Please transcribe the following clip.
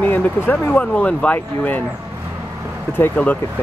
Me in because everyone will invite you in to take a look at things.